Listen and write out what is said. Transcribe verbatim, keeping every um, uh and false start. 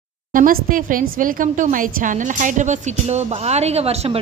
నమస్తే friends, welcome to my channel. Hyderabad సిటీలో భారీగా వర్షం.